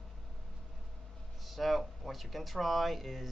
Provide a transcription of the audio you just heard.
So what you can try is